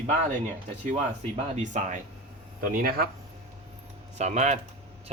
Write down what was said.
Zebra เลยเนี่ยจะชื่อว่า Zebra Design ตัวนี้นะครับ สามารถ